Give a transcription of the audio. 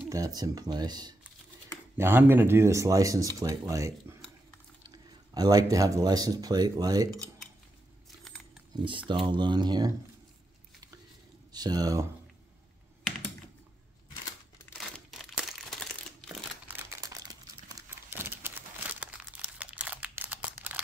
That's in place. Now I'm going to do this license plate light. I like to have the license plate light installed on here. So